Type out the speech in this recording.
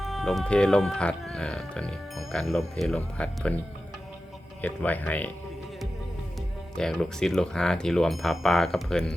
ลมเพลมพัด ตัวนี้ป้องกันลมเพลมพัด เพิ่นเฮ็ดไว้ให้แจกลูกศิษย์ลูกหาที่ร่วมผ้าป่ากับเพิ่น